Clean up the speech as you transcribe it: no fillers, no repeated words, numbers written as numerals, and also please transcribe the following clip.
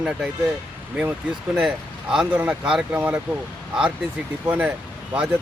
ఉన్నట్టయితే మేము తీసుకునే ఆందోళన కార్యక్రమాలకు ఆర్టీసీ డిపోనే బాధ్యత.